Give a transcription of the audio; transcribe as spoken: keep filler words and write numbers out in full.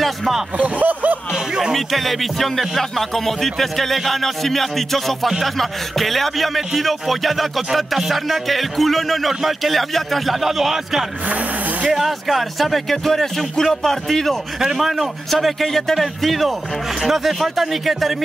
Plasma. En mi televisión de plasma, como dices que le ganas y me has dichoso fantasma, que le había metido follada con tanta sarna que el culo no normal que le había trasladado a Asgard. ¿Qué Asgard? Sabes que tú eres un culo partido, hermano, sabes que ya te he vencido. No hace falta ni que termine.